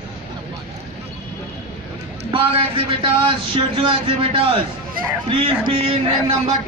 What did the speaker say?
Pug exhibitors, Shih Tzu exhibitors, please be in ring number.